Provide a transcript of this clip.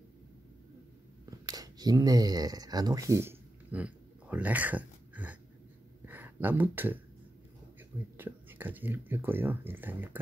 הנה אנוכי הולך למות 이거 있죠? 여기까지 읽고요. 일단.